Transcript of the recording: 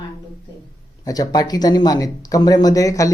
दुखते. अच्छा, पाठीत आणि मानेत, कमरेमध्ये खाली.